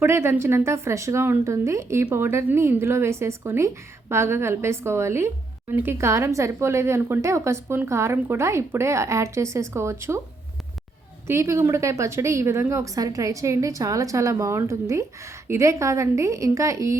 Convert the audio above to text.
ఇప్పుడే దంచినంత ఫ్రెష్గా ఉంటుంది. ఈ పౌడర్ని ఇందులో వేసేసుకొని బాగా కలిపేసుకోవాలి. మనకి కారం సరిపోలేదు అనుకుంటే ఒక స్పూన్ కారం కూడా ఇప్పుడే యాడ్ చేసేసుకోవచ్చు. తీపి గుమ్మడికాయ పచ్చడి ఈ విధంగా ఒకసారి ట్రై చేయండి, చాలా చాలా బాగుంటుంది. ఇదే కాదండి, ఇంకా ఈ